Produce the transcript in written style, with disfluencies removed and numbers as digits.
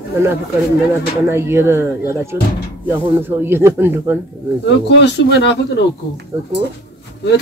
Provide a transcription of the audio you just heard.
መናፍቅን አየለ ያላችሁት የአሁኑ ሰውዬ እንደሆነ እኮ እሱ መናፍቅ ነው እኮ። እኮ።